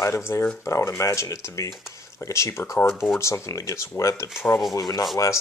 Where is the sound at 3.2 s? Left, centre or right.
Left.